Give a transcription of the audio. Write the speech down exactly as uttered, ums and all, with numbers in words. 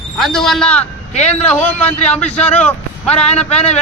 అందువల్ల కేంద్ర హోంమంత్రి అమిత్ షా మరి ఆయన పైన.